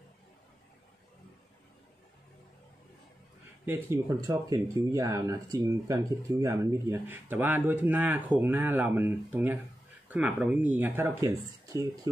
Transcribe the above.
เนี่ยที่มีคนชอบเขียนคิ้วยาวนะจริงการเขียนคิ้วยาวมันไม่ดีนะแต่ว่าด้วยที่หน้าโครงหน้าเรามันตรงเนี้ยขมับเราไม่มีไงถ้าเราเขียนคิ้ว